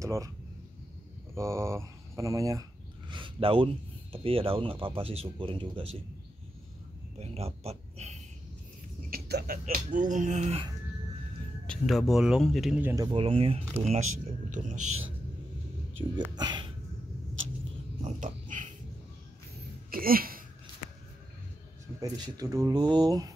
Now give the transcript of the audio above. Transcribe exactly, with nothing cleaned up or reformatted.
Telur uh, apa namanya, daun, tapi ya daun nggak apa-apa sih, syukurin juga sih apa yang dapat. Kita ada bunga janda bolong, jadi ini janda bolongnya tunas, tunas juga, mantap. Oke, sampai di situ dulu.